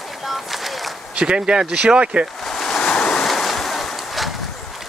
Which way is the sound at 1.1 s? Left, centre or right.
Centre.